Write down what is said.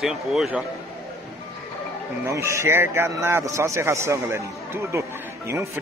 Tempo hoje, ó. Não enxerga nada, só serração, galerinha. Tudo em um frio.